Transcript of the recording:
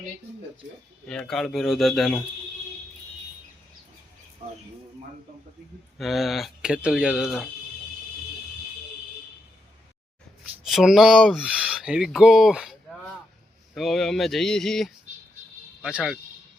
અહીંયા કાળ ભૈરવ દાદાનું, હા, ખેતલિયા દાદા. So now here we go. તો હવે અમે જઈએ છીએ પાછા.